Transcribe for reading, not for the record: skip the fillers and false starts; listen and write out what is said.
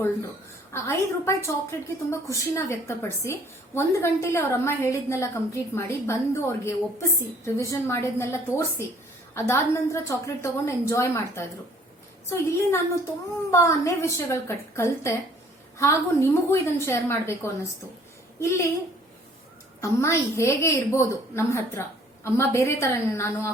ಆ 5 ರೂಪಾಯಿ ಚಾಕ್ಲೇಟ್ಗೆ ತುಂಬಾ ಖುಷಿನ ವ್ಯಕ್ತಪಡಿಸಿ, ಒಂದು ಗಂಟೆಲಿ ಅವ್ರ ಅಮ್ಮ ಹೇಳಿದ್ನೆಲ್ಲ ಕಂಪ್ಲೀಟ್ ಮಾಡಿ, ಬಂದು ಅವ್ರಿಗೆ ಒಪ್ಪಿಸಿ, ರಿವಿಷನ್ ಮಾಡಿದ್ನೆಲ್ಲ ತೋರಿಸಿ, ಅದಾದ ನಂತರ ಚಾಕ್ಲೇಟ್ ತಗೊಂಡು ಎಂಜಾಯ್ ಮಾಡ್ತಾ ಇದ್ರು. ಸೊ ಇಲ್ಲಿ ನಾನು ತುಂಬಾನೇ ವಿಷಯಗಳು ಕಲ್ತೆ ಹಾಗೂ ನಿಮಗೂ ಇದನ್ನ ಶೇರ್ ಮಾಡಬೇಕು ಅನ್ನಿಸ್ತು. ಇಲ್ಲಿ ಅಮ್ಮ ಹೇಗೆ ಇರ್ಬೋದು ನಮ್ಮ ಹತ್ರ, ಅಮ್ಮ ಬೇರೆ ತರ ನಾನು.